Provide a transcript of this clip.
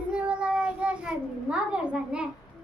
Merhabalar arkadaşlar. Bugün ne yapıyoruz anne?